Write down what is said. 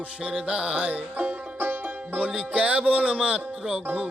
ঘুষের দায়, বলি কেবলমাত্র।